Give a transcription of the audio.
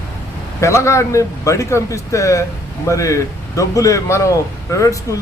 పిల్లగాడిని బడి కంపిస్తే మరి డబ్బులే మనం ప్రైవేట్ స్కూల్.